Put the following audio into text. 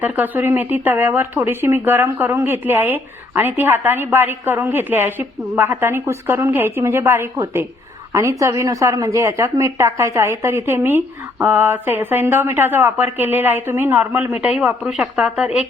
तर कसुरी मेथी तव्यावर थोडीशी मी गरम करून घेतली आहे आणि ती हाताने बारीक करून घेतली आहे. अशी हाताने कुस्करून घ्यायची म्हणजे बारीक होते. आणि चवीनुसार म्हणजे याच्यात मीठ टाकायचं आहे. तर इथे मी सैंधव मिठाचा वापर केलेला आहे, तुम्ही नॉर्मल मीठही वापरू शकता. तर एक